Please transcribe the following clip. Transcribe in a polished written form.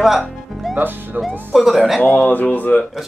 はダッシュで落とす。こういうことだよね。ああ、上手。よし。